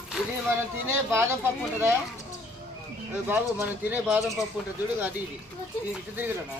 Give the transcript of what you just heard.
ఇది మనం తినే బాదం పప్పు ఉంటుందా బాబు? మనం తినే బాదం పప్పు ఉంటుంది చూడు, అది ఇది. ఇటు తిరిగిరా.